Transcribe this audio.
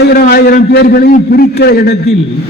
ஆயிரம் ஆயிரம் பேர்களையும் பிரிக்கிற இடத்தில்.